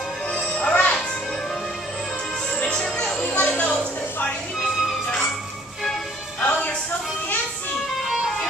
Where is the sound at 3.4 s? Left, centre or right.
Left.